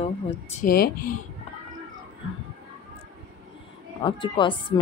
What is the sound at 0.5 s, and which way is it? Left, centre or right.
Speech, left.